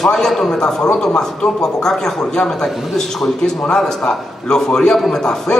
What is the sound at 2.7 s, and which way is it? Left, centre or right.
Speech, centre.